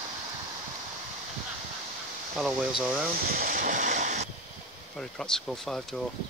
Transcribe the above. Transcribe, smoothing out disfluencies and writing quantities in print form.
Alloy wheels all round. Very practical 5-door.